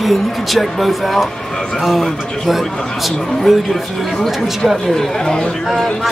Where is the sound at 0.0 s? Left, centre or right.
Centre.